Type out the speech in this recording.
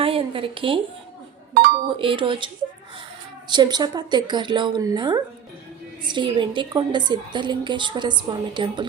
Hi అందరికీ. మేము ఈరోజు శంషాబాద్ దగ్గరలో ఉన్న శ్రీ వెండికొండ సిద్ధలింగేశ్వర స్వామి టెంపుల్.